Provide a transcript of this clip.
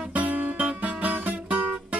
(no speech)